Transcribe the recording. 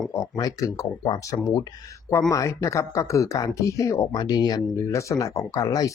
ออกไม้กึ่งของความ smooth ความหมายนะครับก็คือการที่ให้ออกมาเนียนหรือลักษณะของการไล่